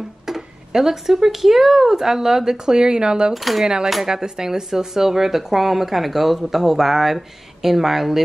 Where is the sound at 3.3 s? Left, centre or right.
Centre.